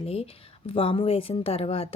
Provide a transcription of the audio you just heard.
వాము వేసిన తర్వాత.